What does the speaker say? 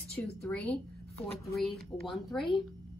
234313.